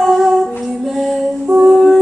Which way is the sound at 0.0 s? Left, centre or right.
Centre.